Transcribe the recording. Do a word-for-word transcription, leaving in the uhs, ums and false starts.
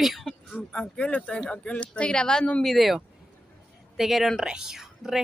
¿A quién le está, a quién le está? Estoy grabando un video. Te quiero en regio. Regio.